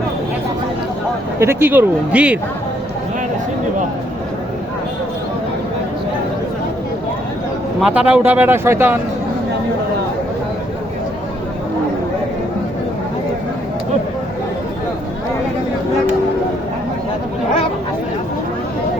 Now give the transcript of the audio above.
এটা কি করবো? গির। মাথাটা উঠাবে এটা শয়তান।